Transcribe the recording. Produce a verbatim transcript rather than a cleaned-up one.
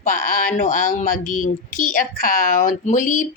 Paano ang maging key account. Muli.